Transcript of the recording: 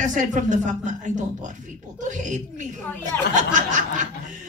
Aside from the fact na I don't want people to hate me.